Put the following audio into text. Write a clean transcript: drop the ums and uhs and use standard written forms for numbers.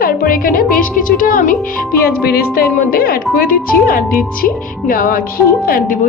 তারপর এখানে বেশ কিছুটা আমি পেঁয়াজ বেরেস্তা এর মধ্যে অ্যাড করে দিচ্ছি, আর দিচ্ছি গাওয়া ঘি, আর দিব।